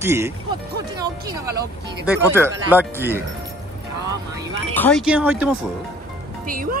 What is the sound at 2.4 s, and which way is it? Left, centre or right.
Music, centre.